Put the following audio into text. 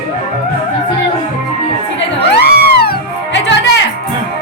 এই জয়দেব।